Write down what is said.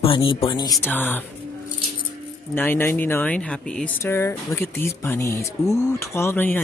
Bunny, bunny stuff. $9.99. Happy Easter. Look at these bunnies. Ooh, $12.99.